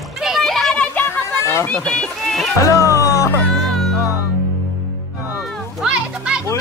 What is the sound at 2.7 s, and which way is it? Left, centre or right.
Music, left.